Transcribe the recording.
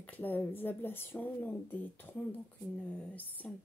Les ablations donc des trompes, donc une.